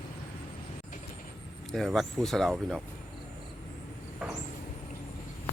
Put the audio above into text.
เนี่ยวัดภูสะเหลาพี่น้อง